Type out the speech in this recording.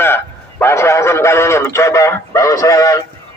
Masih Hasim kali ini mencoba bangun serangan.